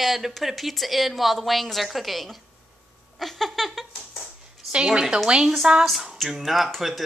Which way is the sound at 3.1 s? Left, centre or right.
Centre.